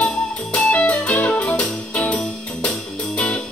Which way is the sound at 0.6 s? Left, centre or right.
Left.